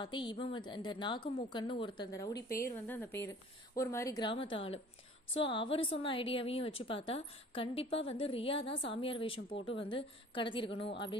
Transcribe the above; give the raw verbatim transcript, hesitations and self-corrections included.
பார்த்து இவன் வந்து இந்த நாகமூக்கன்னு ஒருத்தர், அந்த ரவுடி பேர் வந்து அந்த பேர் ஒரு மாதிரி கிராமத்து ஆள். ஸோ அவர் சொன்ன ஐடியாவையும் வச்சு பார்த்தா கண்டிப்பாக வந்து ரியா தான் சாமியார் வேஷம் போட்டு வந்து கடத்திருக்கணும் அப்படின்னு.